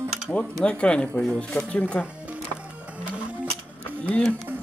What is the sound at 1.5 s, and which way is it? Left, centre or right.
Speech, left.